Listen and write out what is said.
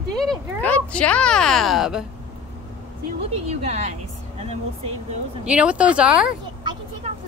Did it, girl. Good job. See, look at you guys. And then we'll save those. And you know what those are? I can take off.